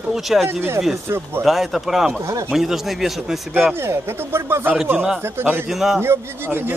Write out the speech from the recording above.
Получает 9200. Да, это право. Мы не должны вешать на себя Нет, это борьба за ордена, власть. Это ордена, не объединение.